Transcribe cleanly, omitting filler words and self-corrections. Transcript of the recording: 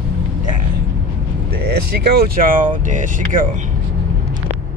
Yeah. There she goes, y'all. There she go.